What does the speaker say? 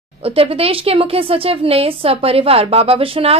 उत्तर प्रदेश के मुख्य सचिव ने सपरिवार बाबा विश्वनाथ।